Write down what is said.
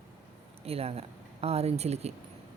ఇలాగా 6 ఇంచులకి.